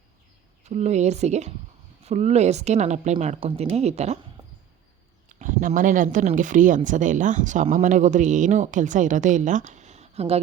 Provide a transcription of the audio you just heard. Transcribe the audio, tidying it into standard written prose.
Full ಏರ್ಸ್ಗೆ ನಾನು apply ಮಾಡ್ಕೊತೀನಿ ಈ ಥರ. ನಮ್ಮ ಮನೇಲಂತೂ ನನಗೆ ಫ್ರೀ ಅನ್ಸೋದೇ ಇಲ್ಲ. ಸೊ ಅಮ್ಮ ಮನೆಗೆ ಹೋದರೆ ಏನೂ ಕೆಲಸ ಇರೋದೇ ಇಲ್ಲ. ಹಾಗಾಗಿ.